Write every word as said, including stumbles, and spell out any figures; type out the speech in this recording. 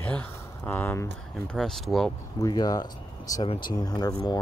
Yeah, I'm impressed. Well, we got seventeen hundred more.